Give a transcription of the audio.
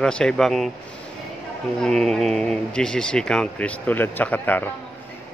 Pero sa ibang GCC countries tulad sa Qatar,